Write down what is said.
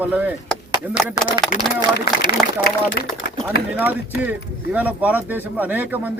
వల్లనే. ఎందుకంటే ఇవాళ దున్నేవాడికి భూమి కావాలి అని నినాదించి ఇవాళ భారతదేశంలో అనేక మంది.